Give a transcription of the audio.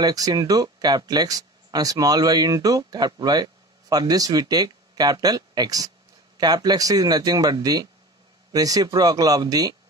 X into capital X and small y into capital Y. For this we take capital X. Capital X is nothing but the reciprocal of the